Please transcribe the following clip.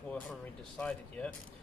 Well, I haven't really decided yet.